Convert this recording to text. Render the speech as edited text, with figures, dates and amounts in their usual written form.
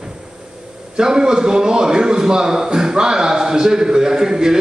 Tell me what's going on. It was my right eye specifically. I couldn't get